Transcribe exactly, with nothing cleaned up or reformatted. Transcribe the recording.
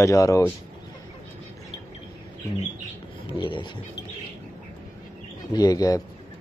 जा रहा हो। ये देखें, ये गैप।